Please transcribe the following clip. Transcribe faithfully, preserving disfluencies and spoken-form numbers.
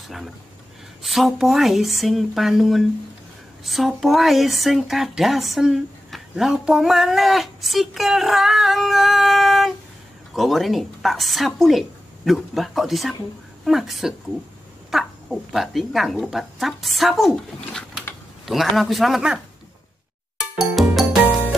Selamat. Sopo ae sing panuwun? Sopo ae sing kadasen? Lha apa maneh sikil rangen? Gawa rene tak sapune. Lho, Mbah kok disapu? Maksudku tak obati nganggo obat cap sapu. Dongakno aku selamat, Mat.